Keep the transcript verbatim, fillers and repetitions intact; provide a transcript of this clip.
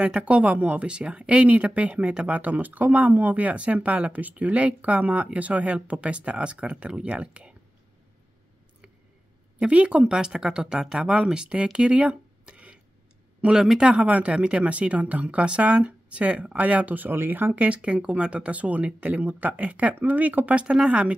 Näitä kovamuovisia, ei niitä pehmeitä, vaan tuommoista kovaa muovia, sen päällä pystyy leikkaamaan ja se on helppo pestä askartelun jälkeen. Ja viikon päästä katsotaan tämä valmis teekirja. Mulla ei ole mitään havaintoja, miten mä sidon ton kasaan. Se ajatus oli ihan kesken, kun mä tota suunnittelin, mutta ehkä me viikon päästä nähdään,